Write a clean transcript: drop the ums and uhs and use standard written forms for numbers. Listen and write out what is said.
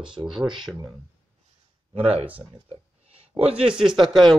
Все жестче, блин. Нравится мне так. Вот здесь есть такая.